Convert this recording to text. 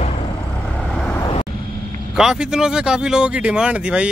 काफ़ी दिनों से काफ़ी लोगों की डिमांड थी भाई।